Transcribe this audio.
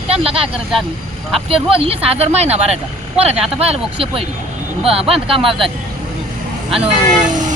त्यांना काय करायचं आम्ही? हप्ते रोज 20,000 महिना भरायचा. पोराच्या आता पाहायला बघ शेपडी बांधकामाला जाते आणि.